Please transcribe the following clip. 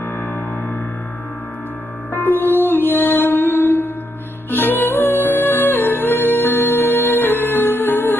Umiem żyć.